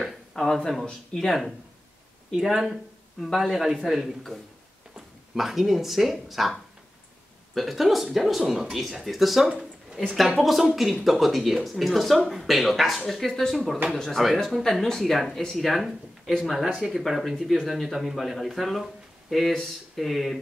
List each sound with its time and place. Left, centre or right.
0.3 s speech: centre
2.3 s speech: centre
7.5 s speech: centre